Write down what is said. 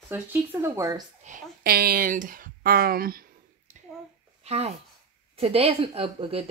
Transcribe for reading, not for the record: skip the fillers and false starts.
So his cheeks are the worst. And hi. Today isn't a good